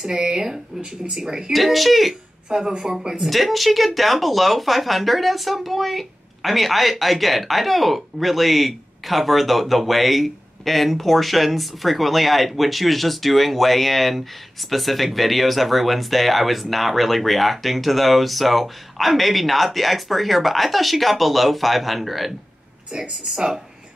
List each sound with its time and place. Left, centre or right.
0.0 s speech: right
1.5 s speech: centre
2.5 s speech: right
3.3 s speech: centre
22.8 s a woman's voice: right